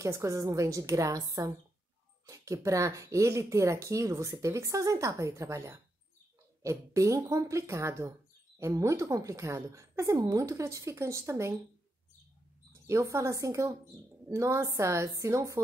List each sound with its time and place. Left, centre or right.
0.0 s a woman's voice: right
12.8 s speech: right